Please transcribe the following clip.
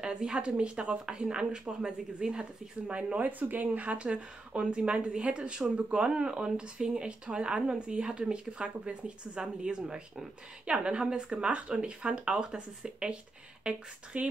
Sie hatte mich daraufhin angesprochen, weil sie gesehen hat, dass ich es in meinen Neuzugängen hatte und sie meinte, sie hätte es schon begonnen und es fing echt toll an und sie hatte mich gefragt, ob wir es nicht zusammen lesen möchten. Ja, und dann haben wir es gemacht und ich fand auch, dass es echt extrem